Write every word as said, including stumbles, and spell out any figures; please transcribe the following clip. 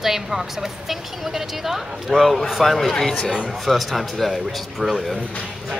Day in Prague, so we're thinking we're going to do that. Well, we're finally eating, first time today, which is brilliant.